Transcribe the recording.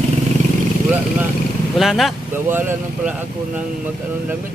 Wala na. Wala na? Bawalan na pala ako ng mag-anong damit.